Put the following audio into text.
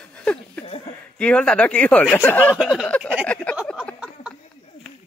কি হ'ল দাদা, কি হ'ল?